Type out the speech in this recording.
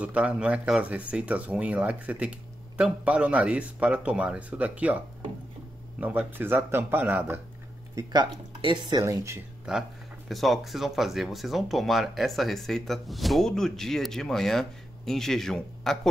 Tá? Não é aquelas receitas ruins lá que você tem que tampar o nariz para tomar. Isso daqui, ó, não vai precisar tampar nada. Fica excelente, tá? Pessoal, o que vocês vão fazer? Vocês vão tomar essa receita todo dia de manhã em jejum.